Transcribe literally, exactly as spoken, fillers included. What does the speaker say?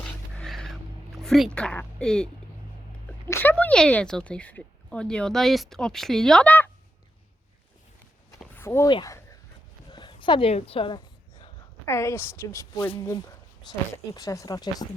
Frytka. Y... Czemu nie jedzą tej frytki? O nie, ona jest obśliniona? Fuja. Sam nie wiem, co ona. Ale jest czymś płynnym i przezroczystym.